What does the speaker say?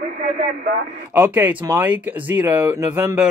November. Okay, it's Mike 0 November.